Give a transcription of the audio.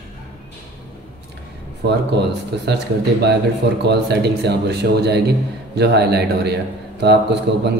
For calls, तो search करते ही Bybit for call settings यहाँ पर शो हो जाएगी जो हाईलाइट हो रही है। तो आपको उसको ओपन।